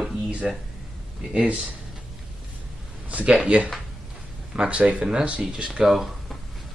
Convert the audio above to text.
Easy it is to get your MagSafe in there. So you just go.